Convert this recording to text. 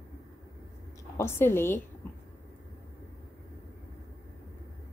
Xɔsɩlɩ.